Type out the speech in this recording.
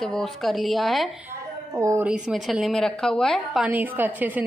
Wash कर लिया है और इसमें छलनी में रखा हुआ है। पानी इसका अच्छे से।